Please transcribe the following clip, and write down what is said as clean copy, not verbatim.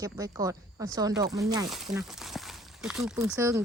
ก็บไว้ก่อนออนซอนดอกมันใหญ่นะ จะจูปึงเซิง